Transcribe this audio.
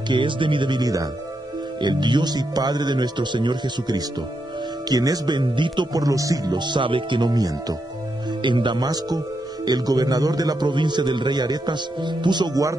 Que es de mi debilidad. El Dios y Padre de nuestro Señor Jesucristo, quien es bendito por los siglos, sabe que no miento. En Damasco, el gobernador de la provincia del rey Aretas puso guardia.